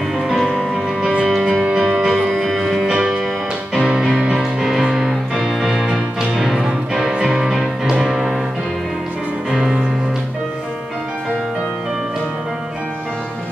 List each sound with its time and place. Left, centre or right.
0.2 s music: centre
1.4 s music: right
2.0 s music: centre
7.2 s music: centre
7.4 s music: centre
9.5 s music: centre